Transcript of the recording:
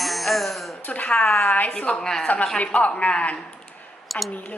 เออ สุดท้าย ลิปออกงาน สำหรับลิปออกงาน อันนี้